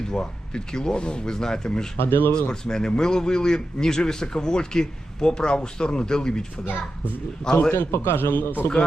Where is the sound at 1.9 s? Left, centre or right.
Left.